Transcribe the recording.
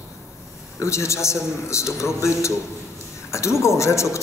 Ludzie czasem z dobrobytu. A drugą rzecz, o